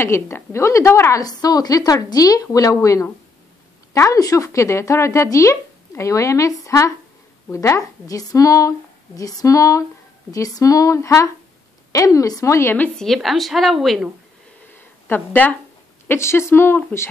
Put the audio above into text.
جدا. بيقول لي دور على الصوت letter D ولونه. تعالوا نشوف كده، يا ترى ده D؟ أيوه يا مس. ها، وده d small، d small، d small، ها، m small يا مس، يبقى مش هلونه. طب ده h small مش.